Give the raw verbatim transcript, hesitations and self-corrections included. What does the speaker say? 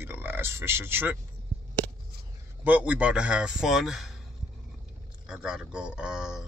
The last fishing trip. But we about to have fun. I gotta go uh,